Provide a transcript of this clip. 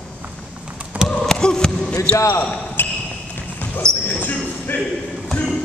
Good job.